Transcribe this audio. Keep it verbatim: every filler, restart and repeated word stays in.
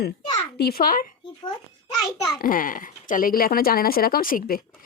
T for? T for tiger. হ্যাঁ, চলো, এগুলো এখনো জানে না সেরকম, শিখবে।